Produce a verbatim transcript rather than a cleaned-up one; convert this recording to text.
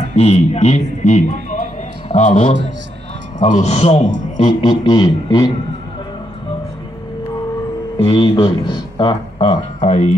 I, I, I. Alô? Alô, som. I, I, I, I. I, dois. A, A, aí.